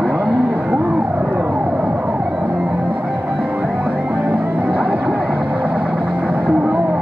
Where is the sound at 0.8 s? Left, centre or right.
Right.